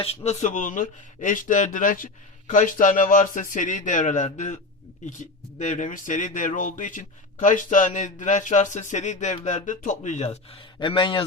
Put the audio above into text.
Nasıl bulunur? Eşdeğer direnç kaç tane varsa seri devrelerde, iki devremiz seri devre olduğu için kaç tane direnç varsa seri devrelerde toplayacağız. Hemen.